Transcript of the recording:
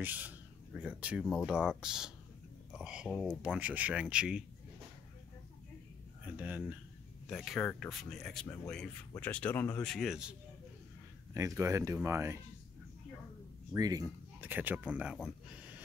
We got two MODOKs, a whole bunch of Shang-Chi, and then that character from the X-Men wave, which I still don't know who she is. I need to go ahead and do my reading to catch up on that one.